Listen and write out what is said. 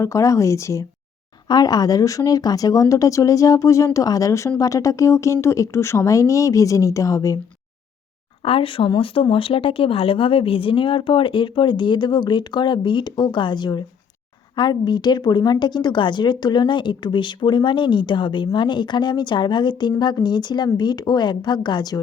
করা হয়েছে। আর আদা রসুনের কাঁচা গন্ধটা চলে যাওয়া পর্যন্ত আদা রসুন বাটাটাকেও কিন্তু একটু সময় নিয়েই ভেজে নিতে হবে। আর সমস্ত মশলাটাকে ভালোভাবে ভেজে নেওয়ার পর এরপর দিয়ে দেবো গ্রেট করা বিট ও গাজর। আর বিটের পরিমাণটা কিন্তু গাজরের তুলনায় একটু বেশি পরিমাণে নিতে হবে, মানে এখানে আমি 4 ভাগের 3 ভাগ নিয়েছিলাম বিট ও 1 ভাগ গাজর।